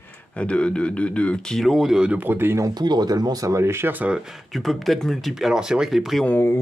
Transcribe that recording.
De kilos de protéines en poudre, tellement ça valait cher. Ça, tu peux peut-être multiplier. Alors c'est vrai que les prix ont